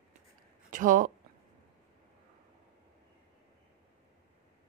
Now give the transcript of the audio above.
6.